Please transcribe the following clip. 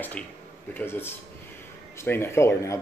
Nasty because it's stained that color now.